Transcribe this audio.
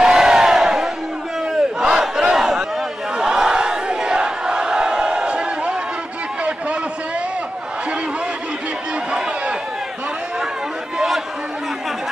वंदे मातरम। श्री वाहेगुरु जी का खालसा, श्री वाहेगुरु जी की फतेह। भारत माता की।